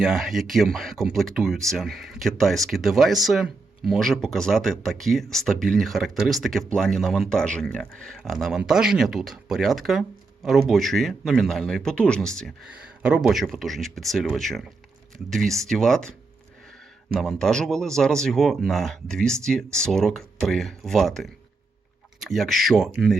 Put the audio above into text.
Яким комплектуються китайські девайси, може показати такі стабільні характеристики в плані навантаження. А навантаження тут порядка робочої номінальної потужності. Робоча потужність підсилювача 200 Вт. Навантажували зараз його на 243 Вт. Якщо не